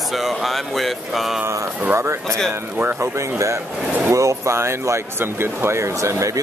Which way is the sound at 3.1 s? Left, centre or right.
Right.